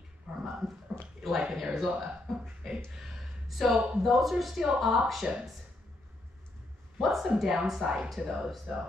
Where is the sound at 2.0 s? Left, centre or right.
Centre.